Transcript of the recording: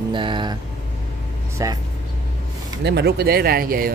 Sạc. Nếu mà rút cái đế ra như vậy.